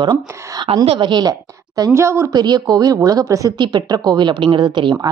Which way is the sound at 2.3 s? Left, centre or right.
Right.